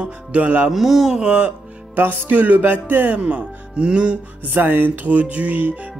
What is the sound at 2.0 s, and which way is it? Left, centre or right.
Music, right.